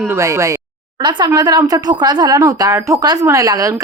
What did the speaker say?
बाई. एवढा चांगला तर आमचा ठोकळा झाला नव्हता, ठोकळाच बनायला लागला.